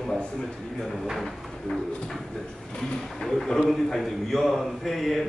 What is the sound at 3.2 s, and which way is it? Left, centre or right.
A man's voice, centre.